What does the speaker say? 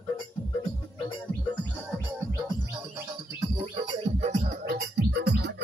(no speech)